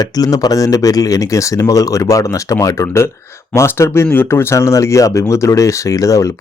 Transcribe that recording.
പറ്റില്ലെന്ന് പറഞ്ഞതിന്റെ പേരിൽ എനിക്ക് സിനിമകൾ ഒരുപാട് നഷ്ടമായിട്ടുണ്ട്. Master been YouTube channel നൽകിയ അഭിമുഖത്തിലൂടെ ശ്രീലത.